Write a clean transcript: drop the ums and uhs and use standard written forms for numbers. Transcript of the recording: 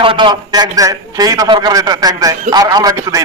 হয়তো ট্যাক্স দেয়, সেই তো সরকারের ট্যাক্স দেয়, আর আমরা কিছু দেই।